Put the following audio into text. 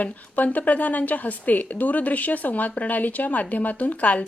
पंतप्रधानांच्या हस्ते दूरदृश्य संवाद प्रणालीच्या माध्यमातून काल.